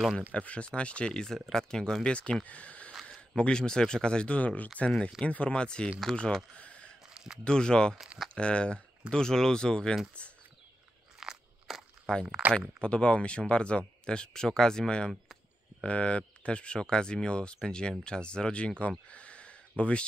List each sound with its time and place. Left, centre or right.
0.3 s speech: left
4.8 s speech: centre
6.1 s speech: centre
6.5 s a sound: left
7.4 s speech: centre
11.1 s walk: centre
12.1 s speech: centre
18.8 s a sound: left
19.8 s speech: left